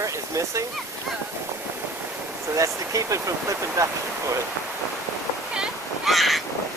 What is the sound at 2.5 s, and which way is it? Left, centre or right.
Speech, right.